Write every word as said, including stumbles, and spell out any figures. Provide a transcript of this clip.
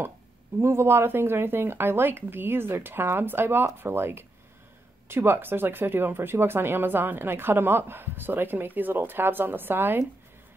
Move a lot of things or anything. I like these. They're tabs I bought for like two bucks. There's like fifty of them for two bucks on Amazon, and I cut them up so that I can make these little tabs on the side.